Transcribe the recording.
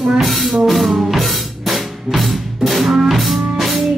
Much more. I